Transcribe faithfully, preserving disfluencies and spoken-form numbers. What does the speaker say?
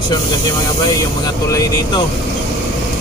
Kasi mga bay, yung mga tulay dito.